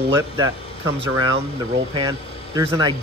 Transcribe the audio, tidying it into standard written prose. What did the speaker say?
Lip that comes around the roll pan. There's an